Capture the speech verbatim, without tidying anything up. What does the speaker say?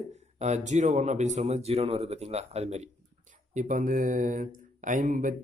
Zero one அப்படின்னு சொல்லும்போது ஜீரோன்னு வருது பார்த்தீங்களா, அதுமாதிரி. இப்போ வந்து ஐம்பத்.